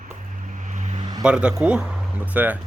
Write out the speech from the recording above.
бардаку, бо це.